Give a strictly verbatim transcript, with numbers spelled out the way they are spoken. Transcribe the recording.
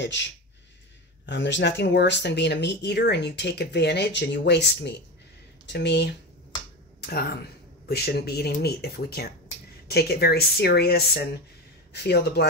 Um, there's nothing worse than being a meat eater and you take advantage and you waste meat. To me, um, we shouldn't be eating meat if we can't take it very serious and feel the blessing.